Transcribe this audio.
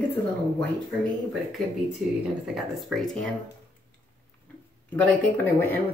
It's a little white for me, but it could be too, you know, because I got the spray tan. But I think when I went in with